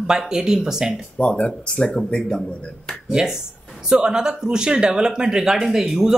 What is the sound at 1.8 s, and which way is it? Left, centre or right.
Speech, centre.